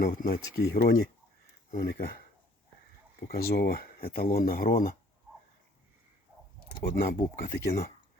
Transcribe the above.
На такій гроні. Вон яка показова еталонна грона. Одна бубка таки, ну.